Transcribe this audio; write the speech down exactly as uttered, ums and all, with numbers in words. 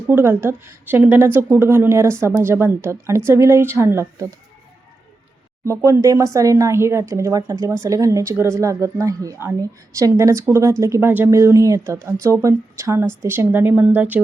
कूट घालतात. शेंगदाण्याचं कूट घालून या रस्सा भाज्या बनतात आणि चवीलाही छान लागतात. मग कोणतेही मसाले नाही घातले, म्हणजे वाटणातले मसाले घालण्याची गरज लागत नाही आणि शेंगदाण्याचं कूट घातलं की भाज्या मिळूनही येतात आणि चव पण छान असते. शेंगदाणे मंद.